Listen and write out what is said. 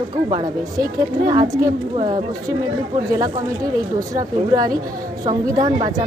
বাড়াবে। সেই ক্ষেত্রে আজকে পশ্চিম মেদিনীপুর জেলা কমিটির এই 2রা ফেব্রুয়ারি সংবিধান বাঁচানো।